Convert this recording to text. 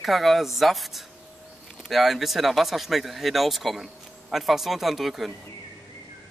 Leckerer Saft, der ein bisschen nach Wasser schmeckt, hinauskommen. Einfach so und dann drücken.